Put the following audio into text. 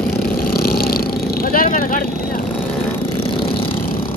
(no speech)